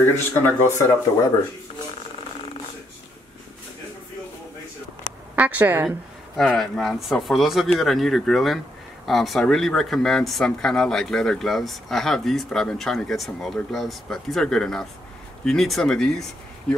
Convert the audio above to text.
We're just gonna go set up the Weber. Action. All right, man. So for those of you that are new to grilling, so I really recommend some kind of like leather gloves. I have these, but I've been trying to get some welder gloves, but these are good enough. You need some of these. You